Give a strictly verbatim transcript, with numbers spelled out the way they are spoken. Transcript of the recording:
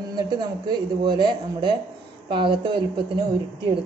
എന്നിട്ട് നമുക്ക് ഇതുപോലെ നമ്മുടെ പാകത്തെ വലുപ്പത്തിന് ഉരുട്ടിയെടുത്ത്.